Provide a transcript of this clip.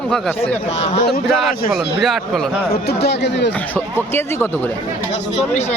আছে তো বিরাট ফলন, বিরাট ফলন। 70 টাকা কেজি। কেজি কত করে? 40।